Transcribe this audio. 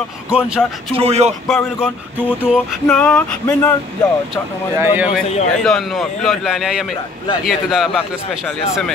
Gunshot through you, barrel gun, two two. Nah, me not. Yo, chat no man. You hear me? You done know. Bloodline, you hear me? $80 back to special, you see me?